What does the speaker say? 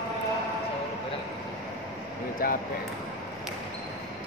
Ini capek.